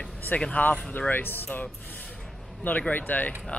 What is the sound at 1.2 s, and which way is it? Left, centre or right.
Speech, left.